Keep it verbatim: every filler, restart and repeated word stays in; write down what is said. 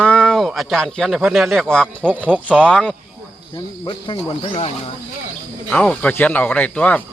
าวอาจารย์เขียนให้เพิ่นเนี่ยเลขออกหกหกสอง เขียนเบิดทั้งบนทั้งล่างนะ เอ้าก็เขียนเอาก็ได้ตัว